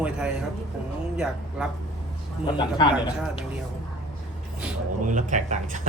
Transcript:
มวยไทยครับ ผมอยากรับมือกับต่างชาติอย่างเดียว โอ้มือรับแขกต่างชาติ